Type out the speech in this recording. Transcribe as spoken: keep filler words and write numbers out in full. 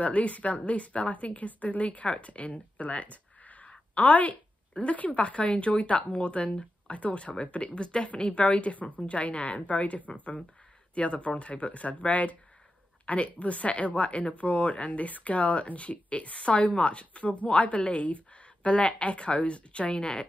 Lucy Bell, Lucy Bell, I think, is the lead character in Villette. I, looking back, I enjoyed that more than I thought I would, but it was definitely very different from Jane Eyre and very different from the other Bronte books I'd read. And it was set in abroad, and this girl, and she, it's so much, from what I believe, Villette echoes Jane Eyre.